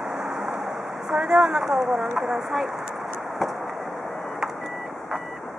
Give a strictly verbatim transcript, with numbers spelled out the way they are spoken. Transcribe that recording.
それでは中をご覧ください。